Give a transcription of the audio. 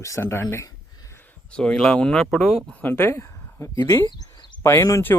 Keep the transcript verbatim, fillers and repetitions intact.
చూపిస్తాను రండి. సో ఇలా ఉన్నప్పుడు అంటే ఇది పైనుంచి.